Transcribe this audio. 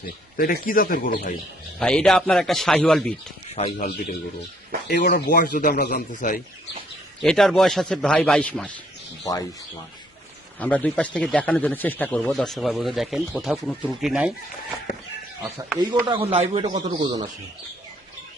তো এটা কি জাতের গরু ভাই? ভাই, এটা আপনার একটা শাহিওয়াল বিট। শাহিওয়াল বিটের গরু। এই গরুটার বয়স যদি আমরা জানতে চাই? এটার বয়স আছে ভাই 22 মাস। 22 মাস। আমরা দুই পাশ থেকে দেখানোর জন্য চেষ্টা করব, দর্শক ভাই বোধ দেখেন কোথাও কোনো ত্রুটি নাই। আচ্ছা, এই গরুটা এখন লাইভ ওয়েটে কতটুকু ওজন আছে?